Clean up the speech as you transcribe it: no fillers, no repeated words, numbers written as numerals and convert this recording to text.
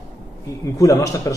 In cui la nostra